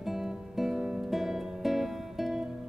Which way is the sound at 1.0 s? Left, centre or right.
Centre.